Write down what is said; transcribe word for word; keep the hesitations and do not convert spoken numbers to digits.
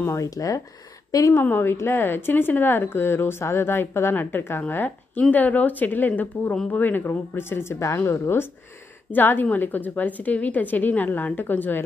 மாமா வீட்டில். பெரிய மாமா வீட்டில் சின்ன சின்னதாக இருக்குது ரோஸ், அதை தான் இப்போ தான் நட்டிருக்காங்க. இந்த ரோஸ் செடியில் இந்த பூ ரொம்பவே எனக்கு ரொம்ப பிடிச்சிருந்துச்சி, பெங்களூர் ரோஸ். ஜாதி மல்லி கொஞ்சம் பறிச்சுட்டு வீட்டில் செடி நடலான்ட்டு கொஞ்சம்.